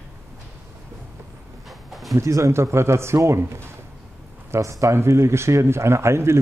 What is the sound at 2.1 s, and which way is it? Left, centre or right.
A man's voice, right.